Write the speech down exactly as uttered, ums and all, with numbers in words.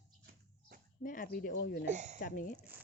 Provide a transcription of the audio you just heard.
แม่อัดวิดีโออยู่นะ จับอย่างนี้